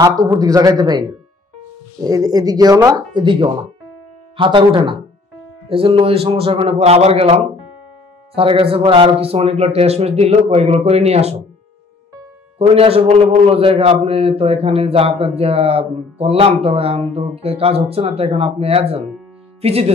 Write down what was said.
হাত উপর দিকে জাগাইতে পারি না, এদিকেও না এদিকেও না, হাত আর উঠে না। এই জন্য এই সমস্যার কারণে পরে আবার গেলাম স্যারের কাছে। পরে আরো কিছু অনেকগুলো টেস্ট মেস্ট দিল, এগুলো করে নিয়ে আসো, করে নিয়ে আসো বললো যে আপনি তো এখানে যা যা করলাম তো এখন তো কাজ হচ্ছে না, তো এখন আপনি যান পিজিতে।